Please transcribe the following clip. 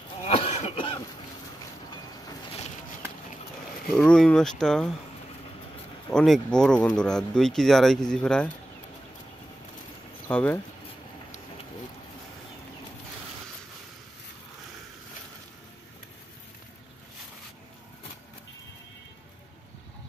রুই মাছটা অনেক বড় বন্ধুরা, 2 কেজি 2.5 কেজি প্রায় হবে।